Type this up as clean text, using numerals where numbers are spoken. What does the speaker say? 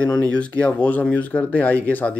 इन्होंने यूज़ किया, वॉज हम यूज़ करते हैं, आई के साथ।